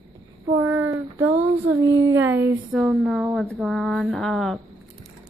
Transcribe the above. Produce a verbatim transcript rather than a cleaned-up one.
For those of you guys don't know what's going on, uh,